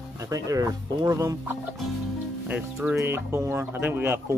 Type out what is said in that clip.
I think there's 4 of them. There's 3, 4. I think we got 4.